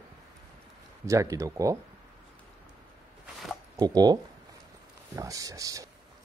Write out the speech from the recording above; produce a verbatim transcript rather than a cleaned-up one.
ジャーキーどこ？ここ？よしよし。